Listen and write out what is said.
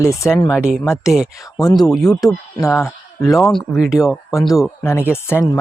Send ಮಾಡಿ ಮತ್ತು ಒಂದು ಯೂಟ್ಯೂಬ್ನ ಲಾಂಗ್ ವಿಡಿಯೋ ಒಂದು ನನಗೆ ಸೆಂಡ್.